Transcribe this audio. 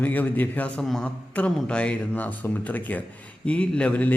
വിദ്യാഭ്യാസം മാത്രമുണ്ടായിരുന്ന സുമിത്രയ്ക്ക് ഈ ലെവലിലേക്ക്.